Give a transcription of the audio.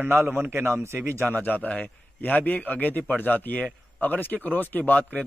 करनाल 1 के नाम से भी जाना जाता है। यह भी एक अगेती प्रजाति है। अगर इसके क्रॉस की बात करें।